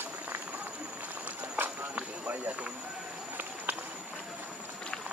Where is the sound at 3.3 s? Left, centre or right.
Right.